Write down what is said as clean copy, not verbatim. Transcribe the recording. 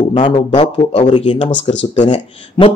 ನಾನು ಬಾಪು ಅವರಿಗೆ ನಮಸ್ಕರಿಸುತ್ತೇನೆ. ಮತ್ತು.